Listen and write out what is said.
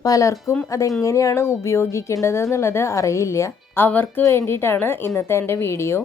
പലർക്കും അതെങ്ങനെയാണ് ഉപയോഗിക്കേണ്ടത് എന്നുള്ളത് അറിയില്ല. അവർക്ക് വേണ്ടിയിട്ടാണ് ഇന്നത്തെ എന്റെ വീഡിയോ.